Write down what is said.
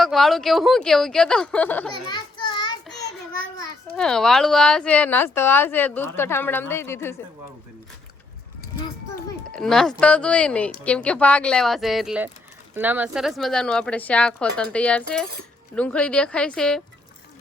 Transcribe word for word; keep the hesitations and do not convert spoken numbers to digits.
વાળું કેવું, શું કેવું કયો તો? હા, વાળું આ છે, નાસ્તો આ છે, દૂધ તો ઠામડામાં દઈ દીધું છે. નાસ્તો જ હોય નહીં, કેમ કે ભાગ લેવા છે એટલે. અને આમાં સરસ મજાનું આપણે શાક હોતન તૈયાર છે, ડુંગળી દેખાય છે.